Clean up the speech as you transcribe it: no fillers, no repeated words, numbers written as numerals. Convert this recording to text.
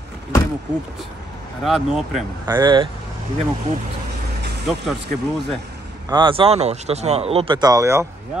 Idemo kupit radnu opremu. A je. Idemo kupit doktorske bluze. A, za ono što smo lupetali, jel? Ja.